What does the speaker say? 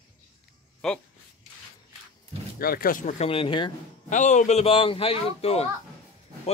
Oh, got a customer coming in here. Hello, Billy Bong. How you doing?